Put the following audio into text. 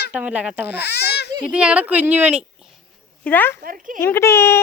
കട്ടമുല്ല കട്ടമുല്ല. ഇത് ഞങ്ങളുടെ കുഞ്ഞുമണി. ഇതാ നിമിക്കുട്ടി.